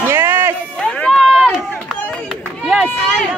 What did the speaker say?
Yes! Yes!